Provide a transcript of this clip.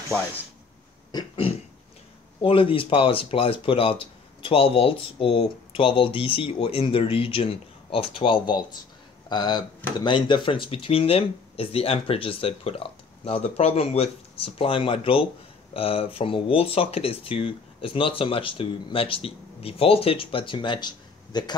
Supplies. All of these power supplies put out 12 volts or 12 volt DC or in the region of 12 volts. The main difference between them is the amperages they put out. Now the problem with supplying my drill from a wall socket is not so much to match the voltage, but to match the